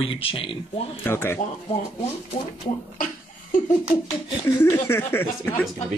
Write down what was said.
You chain. Okay. This video's gonna be